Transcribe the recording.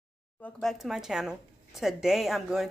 Welcome back to my channel. Today I'm going